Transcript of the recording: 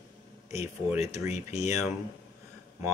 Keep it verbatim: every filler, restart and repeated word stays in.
eight forty-three P M.